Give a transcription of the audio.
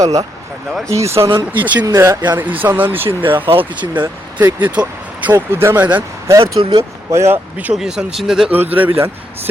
Bende var işte. İnsanın içinde, yani insanların içinde, halk içinde tekli çoklu demeden her türlü bayağı birçok insanın içinde de öldürebilen.